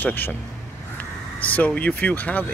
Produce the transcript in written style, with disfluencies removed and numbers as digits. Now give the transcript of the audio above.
Construction. So if you have